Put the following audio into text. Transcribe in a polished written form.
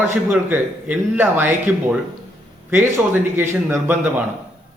സ്കോളർഷിപ്പുകൾക്ക് എല്ലാം അയക്കുമ്പോൾ face authentication നിർബന്ധമാണ്.